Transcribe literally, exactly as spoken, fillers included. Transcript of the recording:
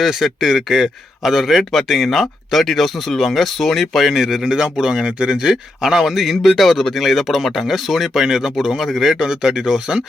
Set இருக்குது. அதோட rate பார்த்தீங்கன்னா தேர்ட்டி தௌசண்ட் சொல்லுவாங்க. சோனி, பயனீர் ரெண்டு தான் போடுவாங்க எனக்கு தெரிஞ்சு. ஆனால் வந்து இன்பில்ட்டாக வருது பார்த்தீங்களா, இதை போட மாட்டாங்க. சோனி, பயனீர் தான் போடுவாங்க. அதுக்கு ரேட் வந்து தேர்ட்டி தௌசண்ட்.